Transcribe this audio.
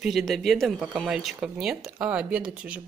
Перед обедом, пока мальчиков нет, а обедать уже.